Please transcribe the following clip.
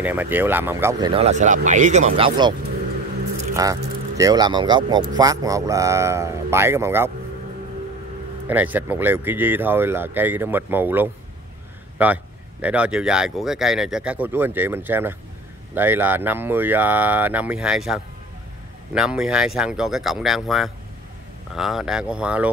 Này mà chịu làm mầm gốc thì nó là sẽ là 7 cái mầm gốc luôn. Chịu làm mầm gốc một phát một là 7 cái mầm gốc. Cái này xịt một liều Kiji thôi là cây nó mịt mù luôn. Rồi, để đo chiều dài của cái cây này cho các cô chú anh chị mình xem nè. Đây là 52 cm. 52 cm cho cái cọng đang hoa. Đang có hoa luôn.